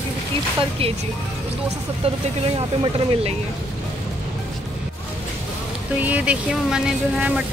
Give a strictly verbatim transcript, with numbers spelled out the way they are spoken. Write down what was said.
Rupees पर के जी, दो सौ सत्तर रुपये किलो यहाँ पे मटर मिल रही है। तो ये देखिए मम्मा ने जो है मटर।